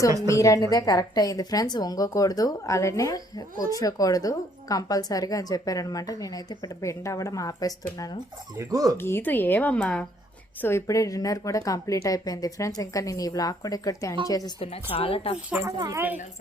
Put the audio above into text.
So మీరనేదే correct అయింది friends, వంగకూడదు అలానే కూర్చోకూడదు కంపల్సరీగా అని చెప్పారనమాట. నేనైతే ఇప్పుడు బెండ్ అవ్వడం ఆపేస్తున్నాను. గీతు ఏమమ్మా. సో ఇప్పుడే డిన్నర్ కూడా కంప్లీట్ అయిపోయింది ఫ్రెండ్స్. ఇంకా నేను ఈ వ్లాగ్ కూడా ఇక్కడితో ఎండ్ చేసేస్తున్నా. చాలా టఫ్ ఫ్రెండ్స్ అసలు పిల్లలు.